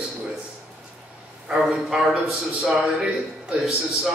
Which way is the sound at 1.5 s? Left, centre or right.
Centre.